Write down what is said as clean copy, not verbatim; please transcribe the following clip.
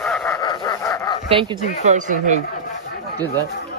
Thank you to the person who did that.